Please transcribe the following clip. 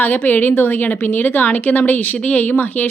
ആകെ പേടിയും തോന്നുകയാണ്. പിന്നീട് കാണിക്കുന്ന നമ്മുടെ ഇഷിതയെയും മഹേഷ്.